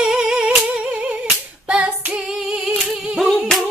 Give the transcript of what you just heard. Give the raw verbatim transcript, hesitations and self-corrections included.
Busty. Boo, boo.